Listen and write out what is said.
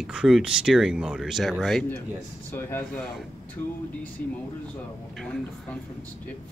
Crude steering motor, is that right? Yeah. Yes. So it has two DC motors, one in the front.